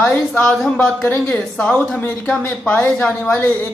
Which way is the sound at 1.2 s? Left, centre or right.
Centre.